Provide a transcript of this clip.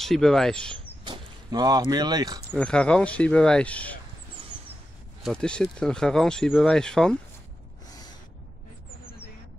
Garantiebewijs. Nou, meer leeg. Een garantiebewijs. Wat is dit? Een garantiebewijs van?